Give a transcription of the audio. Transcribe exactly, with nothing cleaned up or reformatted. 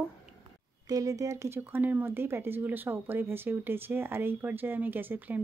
তেলে দেওয়ার কিছুক্ষণের মধ্যেই প্যাটিসগুলো সব উপরে ভেসে উঠেছে। আর এই পর্যায়ে আমি গ্যাসের ফ্লেম।